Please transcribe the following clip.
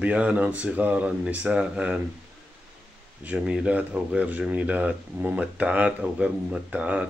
صبيانا، صغارا، نساء، جميلات أو غير جميلات، ممتعات أو غير ممتعات.